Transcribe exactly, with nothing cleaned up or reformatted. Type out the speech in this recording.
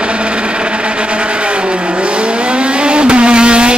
(no speech)